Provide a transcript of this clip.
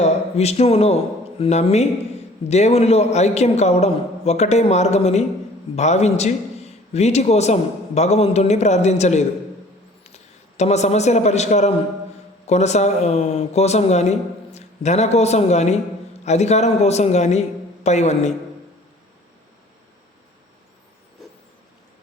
విష్ణువును నమ్మి దేవునిలో ఐక్యం కావడం ఒకటే మార్గమని భావించి వీటి కోసం భగవంతుణ్ణి ప్రార్థించలేదు. తమ సమస్యల పరిష్కారం కోసం కానీ, ధన కోసం కానీ, అధికారం కోసం కానీ పైవన్నీ.